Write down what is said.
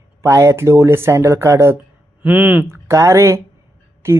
पायातले ओले सँडल काढत. हम्म, का रे? ती.